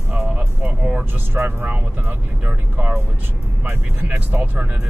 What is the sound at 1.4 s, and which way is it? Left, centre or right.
Speech, right.